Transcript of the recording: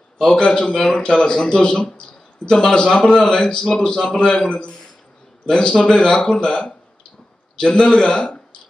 అవకాశం కావడం చాలా సంతోషం. ఇంకా మన సాంప్రదాయం, లయన్స్ క్లబ్ సాంప్రదాయం అనేది లయన్స్ క్లబ్బే కాకుండా జనరల్గా.